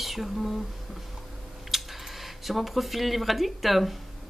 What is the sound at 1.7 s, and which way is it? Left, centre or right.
Speech, centre.